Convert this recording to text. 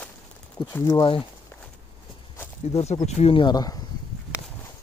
कुछ व्यू आए, इधर से कुछ व्यू नहीं आ रहा।